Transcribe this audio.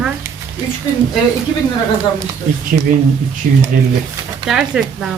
3000, 2000 lira kazanmıştır. 2250. Gerçekten.